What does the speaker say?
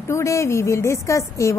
Today we will discuss a